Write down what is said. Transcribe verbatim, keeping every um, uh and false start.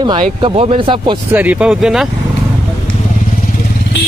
Mic का बहुत मैंने सब कोशिश करी पर उतने ना।